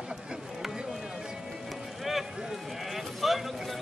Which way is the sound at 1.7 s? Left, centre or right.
Centre.